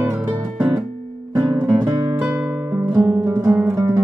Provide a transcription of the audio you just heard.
(no speech)